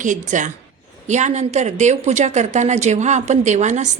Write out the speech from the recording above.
घेत जा. यानंतर देवपूजा करताना जेव्हा आपण देवांना